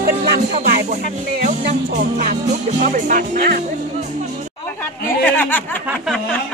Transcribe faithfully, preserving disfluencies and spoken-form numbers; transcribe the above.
เป็นลำถวายบ่ทันแล้วยังสองสามยุคเดี๋ยวเขาไปบังหน้า หนึ่งสอง